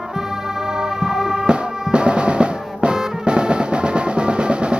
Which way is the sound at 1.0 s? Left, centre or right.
Centre.